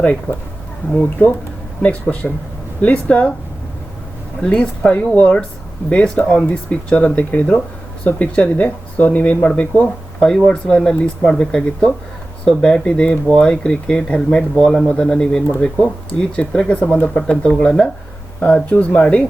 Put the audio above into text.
Right one. Move to next question. List five words based on this picture ಅಂತ ಕೇಳಿದರು. So picture ಇದೆ. So ನೀವೇನು ಮಾಡಬೇಕು? Five ವರ್ಡ್ಸ್ಗಳನ್ನು list ಮಾಡಬೇಕಾಗಿತ್ತು. ಸೊ ಬ್ಯಾಟ್ ಇದೆ, ಬಾಯ್, cricket, helmet, ball ಅನ್ನೋದನ್ನು ನೀವೇನು ಮಾಡಬೇಕು? ಈ ಚಿತ್ರಕ್ಕೆ ಸಂಬಂಧಪಟ್ಟಂಥವುಗಳನ್ನು ಚೂಸ್ ಮಾಡಿ.